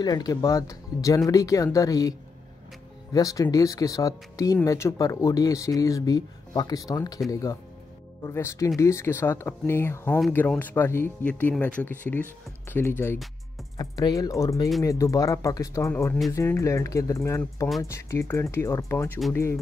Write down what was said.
New Zealand के बाद जनवरी के अंदर ही वेस्ट इंडीज़ के साथ 3 मैचों पर ODI series भी पाकिस्तान खेलेगा और वेस्ट इंडीज़ के साथ अपनी होम ग्राउंड्स पर ही ये 3 मैचों की सीरीज़ खेली जाएगी। अप्रैल और मई में दोबारा पाकिस्तान और न्यूजीलैंड के दरमियान 5 T20 और 5 ODI।